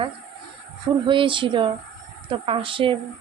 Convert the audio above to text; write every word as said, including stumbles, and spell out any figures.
ফুল হয়েছিল, তো পাশে।